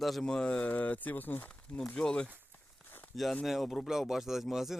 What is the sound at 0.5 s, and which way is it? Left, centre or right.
Speech, left.